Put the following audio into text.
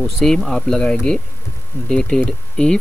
Same आप लगाएंगे dated if.